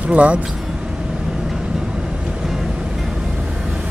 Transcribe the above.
Lado.